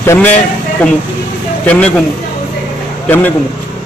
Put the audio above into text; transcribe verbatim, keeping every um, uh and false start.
কেমনে কমু, কেমনে কমু, কেমনে কমু?